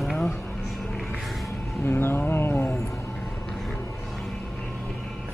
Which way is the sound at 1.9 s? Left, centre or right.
Left.